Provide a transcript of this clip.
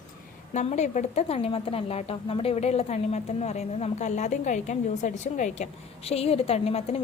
നമ്മുടെ ഇവിടുത്തെ തണ്ണിമത്തനല്ല കേട്ടോ. നമ്മുടെ ഇവിടെയുള്ള തണ്ണിമത്തൻ എന്ന് പറയുന്നത് നമുക്ക് അല്ലാതെയും കഴിക്കാം, ജ്യൂസ് അടിച്ചും കഴിക്കാം. പക്ഷേ ഈ ഒരു തണ്ണിമത്തന്